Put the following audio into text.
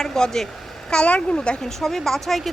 গজে। কালারগুলো দেখেন সবই বাছাই।